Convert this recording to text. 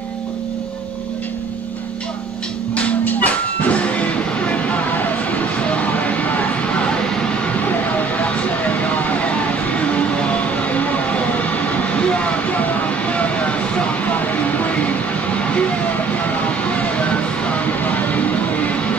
You're gonna murder somebody weak. You're gonna murder somebody weak.